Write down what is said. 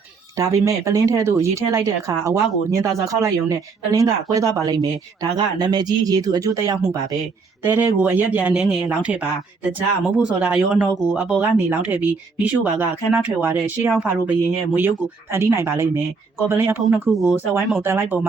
ဒါပေမဲ့ပုလင်းထဲသို့ရေထည့်လိုက်တဲ့အခါအဝကိုညင်သာစွာခေါက်လိုက်ရုံနဲ့ပုလင်းကကွဲသွားပါလိမ့်မယ်။ဒါကနာမည်ကြီးရေသူအကျိုးသက်ရောက်မှုပါပဲ။သဲထဲကိုအရက်ပြန်အနည်းငယ်လောင်းထည့်ပါ။သကြားမုန့်ဖုတ်ဆော်ဒါအရောအနှောကိုအပေါ်ကနေလောင်းထည့်ပြီးမီးရှို့ပါကခမ်းနားထွယ်ဝါတဲ့ရှေးဟောင်းဖာရိုဘုရင်ရဲ့မြွေရုပ်ကိုဖန်တီးနိုင်ပါလိမ့်မယ်။ကော်ပုလင်းအဖုံးနှစ်ခုကိုစက်ဝိုင်းပုံသံလိုက်ပေါ်မှာ။